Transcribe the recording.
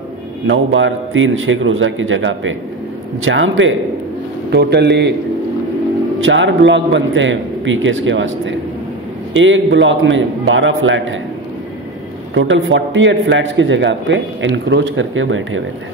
9/3 शेख रोज़ा की जगह पे, जहाँ पे टोटली 4 ब्लॉक बनते हैं पीकेस के वास्ते, एक ब्लॉक में 12 फ्लैट है, टोटल 48 फ्लैट्स की जगह पे एनक्रोच करके बैठे हुए थे।